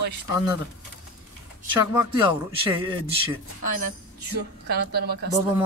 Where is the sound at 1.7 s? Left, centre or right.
Centre.